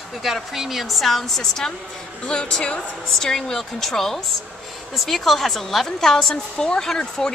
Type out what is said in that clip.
We've got a premium sound system, Bluetooth, steering wheel controls. This vehicle has 11,440.